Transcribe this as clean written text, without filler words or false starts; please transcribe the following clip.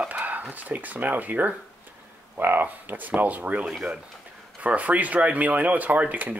Let's take some out here. Wow, that smells really good. For a freeze-dried meal, I know it's hard to